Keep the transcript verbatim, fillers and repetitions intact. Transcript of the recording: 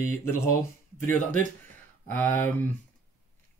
Little haul video that I did. Um,